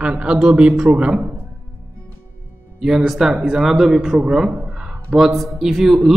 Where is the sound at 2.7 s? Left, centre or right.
Centre.